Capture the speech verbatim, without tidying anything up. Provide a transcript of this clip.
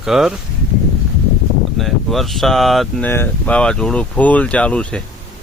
ઘર અને વરસાદ ને વાવાઝોડું ફૂલ ચાલુ છે.